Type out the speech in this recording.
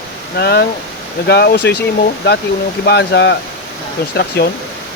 Nang nagausoy sa imo dati unang kibahan sa construction.